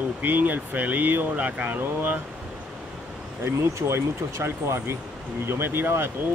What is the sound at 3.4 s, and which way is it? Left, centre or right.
Speech, right.